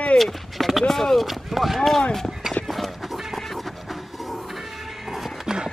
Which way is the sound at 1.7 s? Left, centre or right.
Centre.